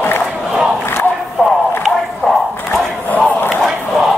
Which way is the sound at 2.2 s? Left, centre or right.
Left.